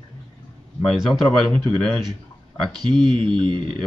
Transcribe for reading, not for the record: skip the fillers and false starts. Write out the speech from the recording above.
Mas é um trabalho muito grande. Aqui.